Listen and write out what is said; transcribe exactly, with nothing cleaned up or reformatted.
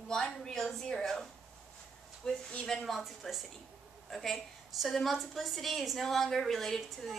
One real zero with even multiplicity, okay? So the multiplicity is no longer related to the